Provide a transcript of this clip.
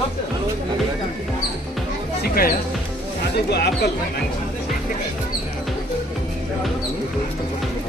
ಅದು ಆಪಲ್.